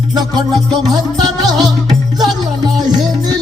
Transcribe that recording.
नको नको म्हणताना लागला नाही.